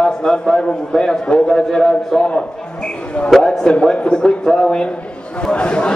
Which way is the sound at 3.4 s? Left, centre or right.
Centre.